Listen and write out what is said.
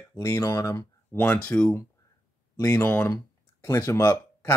Lean on him, 1-2, lean on him, clinch him up.